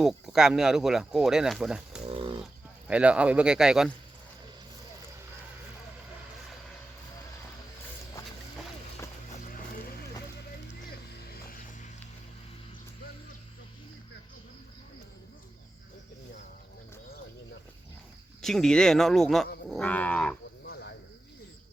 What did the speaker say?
ลูกกล้ามเนื้อดูพุ่นล่ะโก้ได้นะพุ่นนะ ไปแล้วเอาไปเบิ่งใกล้ๆก่อน ชิงดีเด้เนาะลูกเนาะ